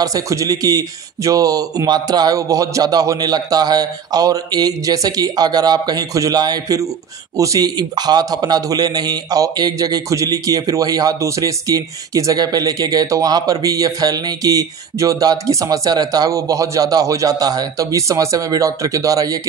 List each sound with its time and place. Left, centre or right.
0.0 s a man's voice: right